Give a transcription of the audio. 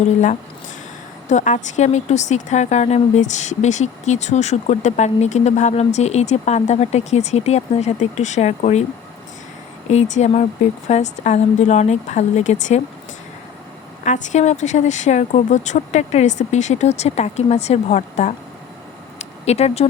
আলহামদুলিল্লাহ। তো আজকে আমি একটু সিক থাকার কারণে আমি বেশি বেশি কিছু শ্যুট করতে পারিনি, কিন্তু ভাবলাম যে এই যে পান্তা ভাতটা খেয়েছি এটাই আপনাদের সাথে একটু শেয়ার করি। এই যে আমার ব্রেকফাস্ট, আলহামদুলিল্লাহ অনেক ভালো লেগেছে। আজকে আমি আপনার সাথে শেয়ার করব ছোট্ট একটা রেসিপি, সেটা হচ্ছে টাকি মাছের ভর্তা। এটার জন্য